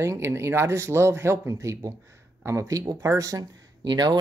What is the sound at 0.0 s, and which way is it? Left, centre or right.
Speech, right.